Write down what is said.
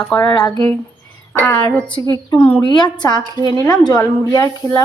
করার আগে। আর হচ্ছে কি একটু মুড়ি আর চা খেয়ে নিলাম, জল মুড়ি আর খেলাম।